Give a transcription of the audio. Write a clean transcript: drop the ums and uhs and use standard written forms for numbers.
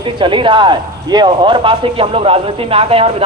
चल ही रहा है। ये और बात है कि हम लोग राजनीति में आ गए हैं और।